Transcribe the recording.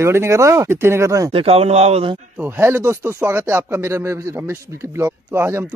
नहीं कर रहा हो, कितने नहीं कर रहे हैं, 51 आवत है। तो हेलो दोस्तों, स्वागत है आपका मेरा रमेश बी के ब्लॉग। तो आज हम।